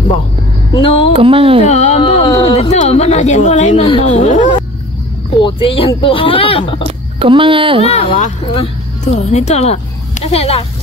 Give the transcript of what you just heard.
No. Có mang rồi. Mà nó chỉ có lấy mình đâu. Ủa, chị dân tua. Có mang rồi. Tua, này tua là. Cái này là.